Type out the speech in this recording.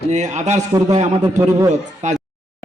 Others করে দেয় আমাদের পরিবর্তন।